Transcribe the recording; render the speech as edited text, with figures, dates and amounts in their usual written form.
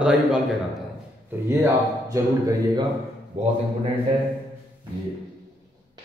अर्धायु काल कहलाता है। तो ये आप जरूर करिएगा, बहुत इंपॉर्टेंट है ये।